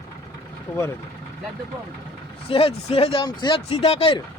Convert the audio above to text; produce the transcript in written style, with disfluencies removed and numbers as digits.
ઉભો રહેજો. સેજ સેજ આમ સેજ સીધા કર.